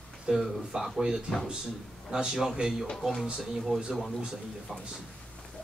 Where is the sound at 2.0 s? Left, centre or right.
Centre.